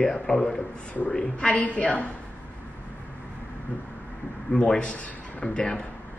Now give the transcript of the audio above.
Yeah, probably like a 3. How do you feel? Moist. I'm damp.